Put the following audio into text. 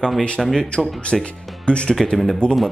Ekran ve işlemci çok yüksek güç tüketiminde bulunmadığı.